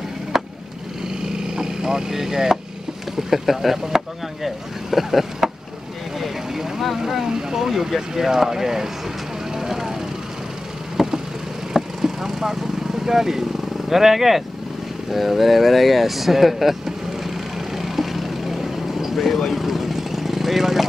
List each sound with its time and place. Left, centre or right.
0.3 s vehicle: centre
3.2 s speech: centre
6.1 s vehicle: centre
7.2 s speech: centre
9.6 s vehicle: centre
15.0 s speech: centre
16.8 s vehicle: centre